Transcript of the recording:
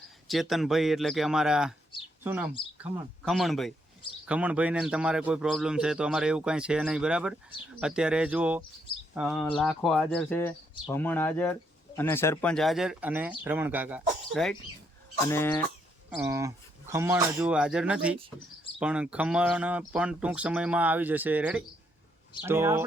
ચેતનભાઈ એટલે કે અમારા શું નામ? ખમણ. ખમણભાઈ. ખમણભાઈને ને તમારે કોઈ પ્રોબ્લેમ છે તો અમારે એવું કાંઈ છે નહીં, બરાબર? અત્યારે જો લાખો હાજર છે, ભમણ હાજર અને સરપંચ હાજર અને રમણ કાકા, રાઈટ? અને ખમણ હજુ હાજર નથી, પણ ખમણ પણ ટૂંક સમયમાં આવી જશે. રેડી? તો.